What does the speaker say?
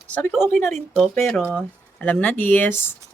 Sabi ko, okay na rin to, pero alam na this.